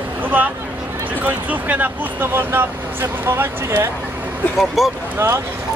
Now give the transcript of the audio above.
Kuba, czy końcówkę na pusto można przepompować, czy nie? Pompą? No.